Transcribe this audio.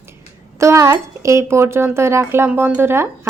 তো আজ এই পর্যন্ত রাখলাম বন্ধুরা।